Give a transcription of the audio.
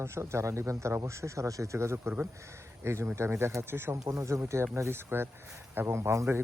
যারা নেবেন তারা অবশ্যই সরাসরি যোগাযোগ করবেন। এই জমিটা আমি দেখাচ্ছি, সম্পূর্ণ জমিটি আপনার স্কোয়ার এবং বাউন্ডারি।